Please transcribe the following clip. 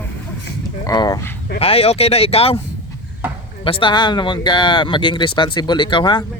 Oh. Ay, okay na ikaw. Basta ha, maging responsible ikaw ha.